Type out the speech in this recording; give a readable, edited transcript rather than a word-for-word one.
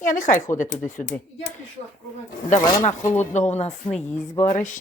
Ні, нехай ходить туди-сюди. Я пішла в кровать. Давай, вона холодного в нас не їсть, баришня.